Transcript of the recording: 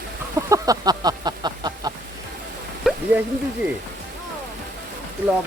리아 힘들지? 일로 와봐.